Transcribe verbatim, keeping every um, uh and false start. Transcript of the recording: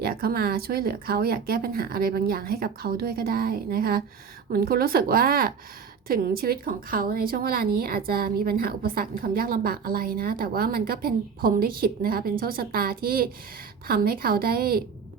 อยากเข้ามาช่วยเหลือเขาอยากแก้ปัญหาอะไรบางอย่างให้กับเขาด้วยก็ได้นะคะ เหมือนคุณรู้สึกว่า ถึงชีวิตของเขาในช่วงเวลานี้อาจจะมีปัญหาอุปสรรคมีความยากลำบากอะไรนะ แต่ว่ามันก็เป็นพรหมลิขิตนะคะ เป็นโชคชะตาที่ ทำให้เขาได้